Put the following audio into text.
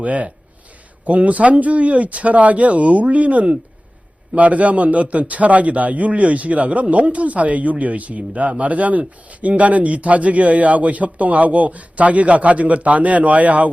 왜? 공산주의의 철학에 어울리는 말하자면 어떤 철학이다, 윤리의식이다. 그럼 농촌사회의 윤리의식입니다. 말하자면 인간은 이타적이어야 하고 협동하고 자기가 가진 걸 다 내놔야 하고.